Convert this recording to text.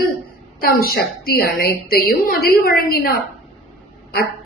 தம் சக்தி அனைத்தையும் அதில் வழங்கினார்.